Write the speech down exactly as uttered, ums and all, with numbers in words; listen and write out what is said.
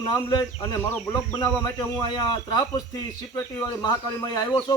નામ લઈ અને મારો બ્લોક બનાવવા માટે હું અહીંયા ત્રાપસથી સિપેટીવાળી મહાકાળીમાં આવ્યો છું.